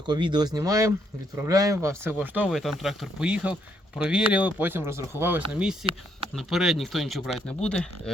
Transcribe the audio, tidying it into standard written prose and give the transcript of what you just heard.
Таке відео знімаємо, відправляємо, вас все влаштовує, там трактор поїхав, провірили, потім розрахувались на місці. Наперед ніхто нічого брати не буде.